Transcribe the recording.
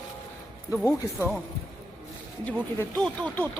너 목욕했어. 이제 목욕했는데 또.